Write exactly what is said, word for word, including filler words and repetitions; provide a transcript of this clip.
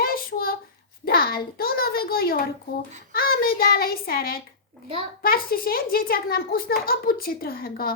Szło w dal, do Nowego Jorku, a my dalej serek. Do... Patrzcie się, dzieciak nam usnął, obudźcie trochę go.